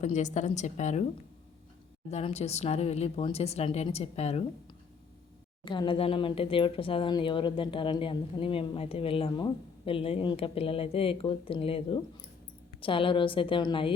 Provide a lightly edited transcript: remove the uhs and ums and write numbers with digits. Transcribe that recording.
Open చేస్తారని చెప్పారు. అన్నదానం చేస్తున్నారు, వెళ్ళి భోంచేసి రండి అని చెప్పారు. ఇంకా అన్నదానం అంటే దేవుడి ప్రసాదాన్ని ఎవరు వద్దంటారండి, అందుకని మేము అయితే వెళ్ళాము. వెళ్ళి ఇంకా పిల్లలు అయితే ఎక్కువ తినలేదు. చాలా రోజు అయితే ఉన్నాయి.